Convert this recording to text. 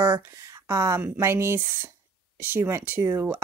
My niece, she went to